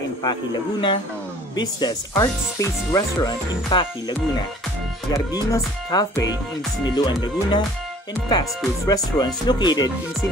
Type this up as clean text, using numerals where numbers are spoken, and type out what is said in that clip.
In Paki, Laguna, Vistas Art Space Restaurant in Paki, Laguna, Giardino's Cafe in Siniloan, Laguna, and fast food restaurants located in